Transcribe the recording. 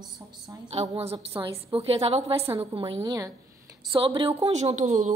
Opções, né? Algumas opções. Porque eu tava conversando com a manhinha sobre o conjunto Lulu.